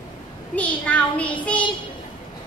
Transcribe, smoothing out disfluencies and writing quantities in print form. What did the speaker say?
你老你心。